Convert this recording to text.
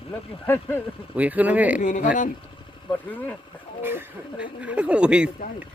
อุ้ยขึ้นนะพี่ ถือนี่ก็นั่น บ่ถึง อุ้ย